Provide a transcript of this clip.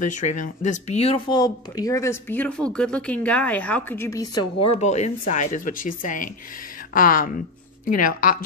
You're this beautiful, good-looking guy. How could you be so horrible inside, is what she's saying. You know,